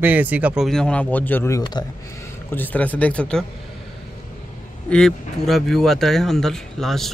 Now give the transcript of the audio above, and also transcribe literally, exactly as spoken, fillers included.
पे एसी का प्रोविज़न होना बहुत ज़रूरी होता है। कुछ इस तरह से देख सकते हो, ये पूरा व्यू आता है अंदर लास्ट।